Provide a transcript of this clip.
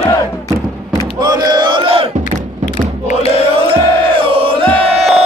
Ole, ole! Ole, ole, ole!